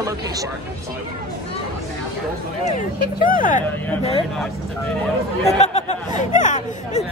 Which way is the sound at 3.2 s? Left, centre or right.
Left.